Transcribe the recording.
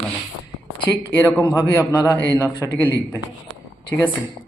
ঠিক এরকমভাবেই আপনারা এই নকশাটিকে লিখবেন, ঠিক আছে।